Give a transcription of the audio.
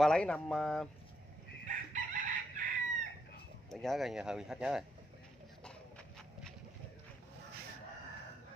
Qua lấy năm để nhớ coi, hơi hết nhớ rồi.